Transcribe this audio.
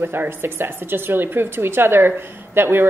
With our success. It just really proved to each other that we were